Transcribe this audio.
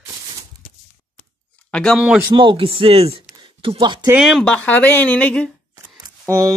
I got more smoke. It says تفاحتين بحريني, nigga. On.